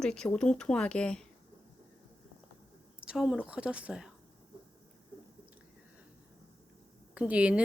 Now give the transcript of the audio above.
이렇게 오동통하게 처음으로 커졌어요. 근데 얘는